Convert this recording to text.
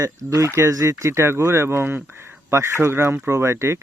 2 KG চিটাগুড় এবং 500 গ্রাম probiotic.